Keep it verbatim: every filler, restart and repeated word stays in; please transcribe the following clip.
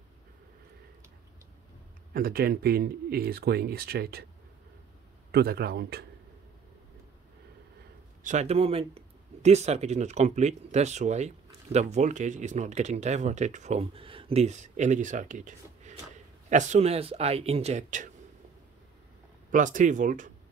And the drain pin is going straight to the ground. So at the moment this circuit is not complete, that's why the voltage is not getting diverted from this L E D circuit. As soon as I inject plus three volt.